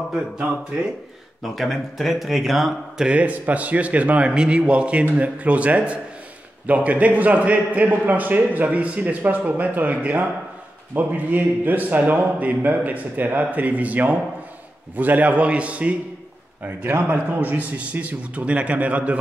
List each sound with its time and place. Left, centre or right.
1.4 s speech: centre
3.1 s a man's voice: right
16.6 s a man's voice: right